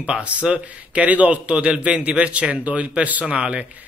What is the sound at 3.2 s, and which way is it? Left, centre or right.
Speech, right.